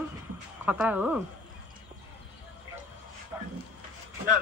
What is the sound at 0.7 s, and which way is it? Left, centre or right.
Speech, centre.